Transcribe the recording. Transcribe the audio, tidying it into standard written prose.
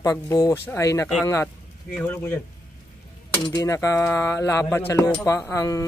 Pagbuhos ay nakaangat. Ihulog mo dyan. Hindi nakalapat sa lupa ang